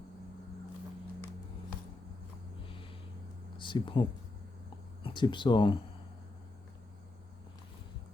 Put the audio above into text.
16 12.